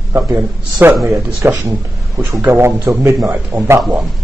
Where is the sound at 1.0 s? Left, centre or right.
Right.